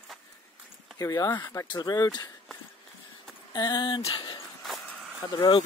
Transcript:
Here we are, back to the road, and at the road.